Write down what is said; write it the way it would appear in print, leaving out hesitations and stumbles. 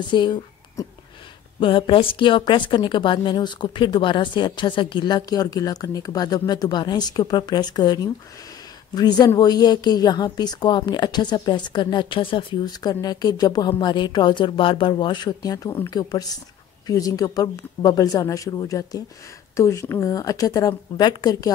से प्रेस किया और प्रेस करने के बाद मैंने उसको फिर दोबारा से अच्छा सा गीला किया और गीला करने के बाद अब मैं दोबारा इसके ऊपर प्रेस कर रही हूँ। रीज़न वही है कि यहाँ पे इसको आपने अच्छा सा प्रेस करना है, अच्छा सा फ्यूज़ करना है कि जब हमारे ट्राउज़र बार बार वॉश होते हैं तो उनके ऊपर फ्यूजिंग के ऊपर बबल्स आना शुरू हो जाते हैं। तो अच्छा तरह वेट करके।